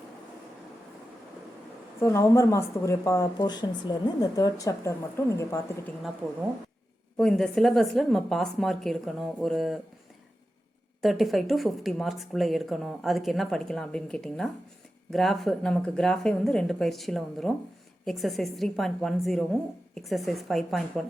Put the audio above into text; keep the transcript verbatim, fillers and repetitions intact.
So November மாதத்துக்குரிய பா போர்ஷன்ஸ்லேருந்து இந்த third chapter மட்டும் நீங்கள் பார்த்துக்கிட்டிங்கன்னா போதும். இப்போ இந்த சிலபஸில் நம்ம பாஸ் மார்க் எடுக்கணும், ஒரு thirty five to fifty மார்க்ஸ்க்குள்ளே எடுக்கணும். அதுக்கு என்ன படிக்கலாம் அப்படின்னு கேட்டிங்கன்னா, கிராஃபு. நமக்கு கிராஃபே வந்து ரெண்டு பயிற்சியில் வந்துடும். Exercise three point one ஜீரோவும் exercise five point one.